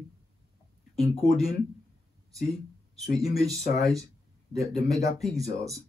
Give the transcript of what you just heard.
Encoding, see, so image size, the megapixels.